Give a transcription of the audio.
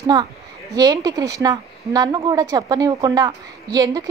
ఏంటి కృష్ణ, నన్ను కూడా చెప్పనివ్వకుండా ఎందుకు?